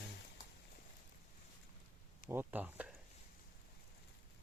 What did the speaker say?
Отак.